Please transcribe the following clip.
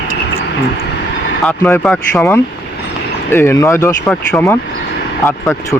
8-9 পাক সমান, 9-10 পাক সমান, 8 পাক ছোট।